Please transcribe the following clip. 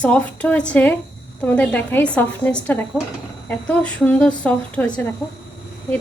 Soft হয়েছে, তোমাদের দেখাই সফটনেসটা দেখো, এত সুন্দর সফট হয়েছে দেখো।